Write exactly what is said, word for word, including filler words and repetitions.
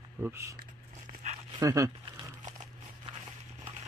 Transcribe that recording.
Oops.